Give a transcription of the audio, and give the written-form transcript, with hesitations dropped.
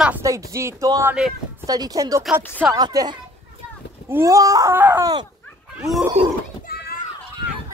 Stai zitto, Ale, stai dicendo cazzate. Wow!